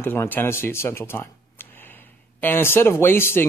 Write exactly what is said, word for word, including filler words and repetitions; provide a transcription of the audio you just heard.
because we're in Tennessee at Central Time. And instead of wasting